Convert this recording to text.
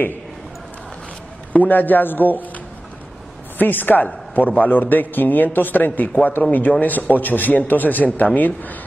Un hallazgo fiscal por valor de 534.860.000.